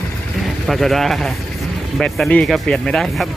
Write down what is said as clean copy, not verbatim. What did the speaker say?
ปรากฏว่า แบตเตอรี่ก็เปลี่ยนไม่ได้ครับ